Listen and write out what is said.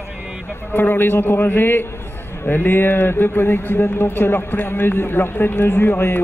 Il va falloir les encourager. Les deux poneys qui donnent donc leur pleine mesure et